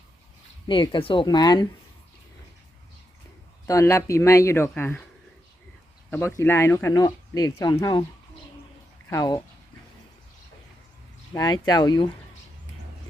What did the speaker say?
เลขกระโศกหมาน ตอนรับปีใหม่อยู่ดอกค่ะ ก็บ่ขี้ลายเนาะค่ะเนาะเลขช่องเฮา เขา หลายเจ้าอยู่